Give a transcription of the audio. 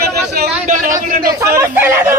సమస్య లేదు.